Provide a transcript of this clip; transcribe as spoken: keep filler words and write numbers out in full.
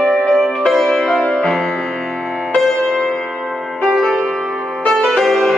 (no speech)